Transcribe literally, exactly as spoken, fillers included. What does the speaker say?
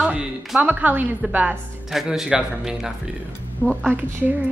She, Mama Colleen is the best. Technically, she got it from me, not for you. Well, I could share it.